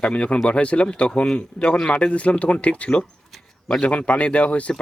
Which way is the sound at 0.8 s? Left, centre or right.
Centre.